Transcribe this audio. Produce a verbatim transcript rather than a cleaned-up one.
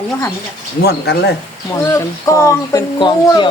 อยู่หั่นนี่แหละ ม่วนกันเลย เออกองเป็น กองเกี่ยว